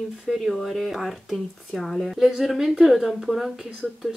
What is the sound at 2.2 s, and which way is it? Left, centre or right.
Speech, centre.